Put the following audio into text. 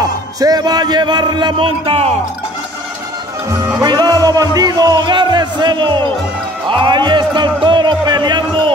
Se va a llevar la monta. Cuidado, bandido, agárreselo. Ahí está el toro peleando.